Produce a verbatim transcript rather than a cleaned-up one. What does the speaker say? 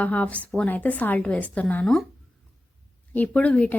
Half spoon అయితే salt వేస్తున్నాను. ఇప్పుడు వీటి.